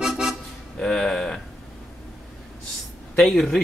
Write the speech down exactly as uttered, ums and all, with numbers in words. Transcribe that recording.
E, Stay.